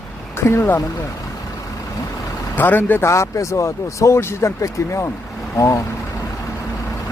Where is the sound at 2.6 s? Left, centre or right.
Left.